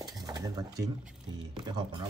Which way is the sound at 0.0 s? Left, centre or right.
Centre.